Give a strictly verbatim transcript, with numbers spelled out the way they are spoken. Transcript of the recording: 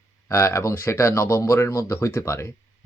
এবং সেটা নভেম্বরের মধ্যে হইতে পারে।